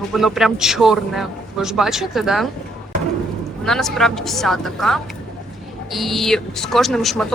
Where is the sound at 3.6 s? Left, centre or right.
Centre.